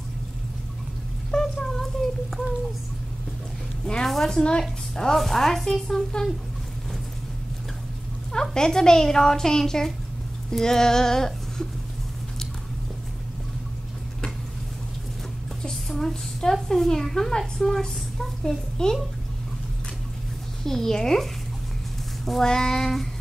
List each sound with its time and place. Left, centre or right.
1.3 s a sound: centre
3.8 s a woman's voice: centre
8.3 s a woman's voice: centre
15.7 s a sound: centre
16.6 s a woman's voice: centre
20.6 s a woman's voice: centre